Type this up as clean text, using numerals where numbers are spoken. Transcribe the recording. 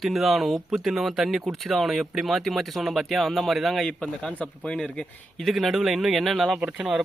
தின்னுதான் ஆகணும், உப்பு தின்னவன் தண்ணி குடிச்சுதான் ஆகணும். எப்படி மாற்றி மாற்றி சொன்ன பார்த்தியா, அந்த மாதிரி தாங்க இப்போ இந்த கான்செப்ட் போயின்னு இருக்குது. இதுக்கு நடுவில் இன்னும் என்னென்னலாம் பிரச்சனை வர.